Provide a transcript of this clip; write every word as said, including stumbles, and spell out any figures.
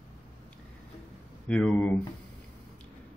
Eu.